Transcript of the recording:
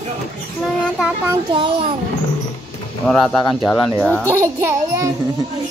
Meratakan jalan. Meratakan jalan ya. Jalan.